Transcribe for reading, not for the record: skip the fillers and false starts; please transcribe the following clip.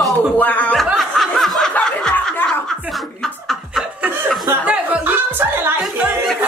Oh wow. It's coming out now. No, but you I'm sure they like it.